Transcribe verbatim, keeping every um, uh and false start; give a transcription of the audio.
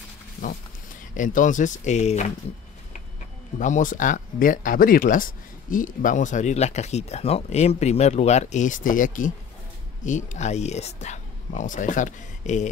¿No? Entonces, eh, vamos a ver, abrirlas y vamos a abrir las cajitas, ¿no? En primer lugar, este de aquí, y ahí está. Vamos a dejar eh,